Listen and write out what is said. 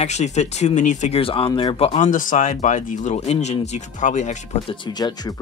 Actually fit two minifigures on there, but on the side by the little engines, you could probably actually put the two Jettroopers.